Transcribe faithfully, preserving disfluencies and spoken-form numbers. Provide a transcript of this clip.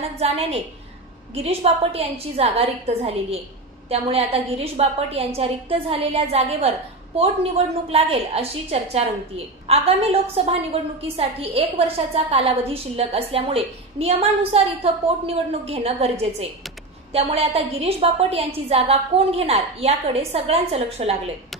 जाण्याने गिरीश बापट यांची जागा रिक्त झालेली आहे. त्यामुळे आता गिरीश बापट यांच्या रिक्त झालेल्या जागेवर पोटनिवडणूक लागेल अशी चर्चा रंगतीये. आगामी लोकसभा निवडणुकीसाठी एक वर्षाचा कालावधी शिल्लक असल्यामुळे नियमानुसार इथं पोटनिवडणूक घेणं गरजेचे आहे. त्यामुळे आता गिरीश बापट यांची जागा कोण घेणार याकडे सगळ्यांचं लक्ष लागलंय.